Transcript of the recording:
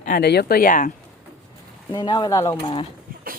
เดี๋ยวยกตัวอย่าง นี่นะเวลาเรามา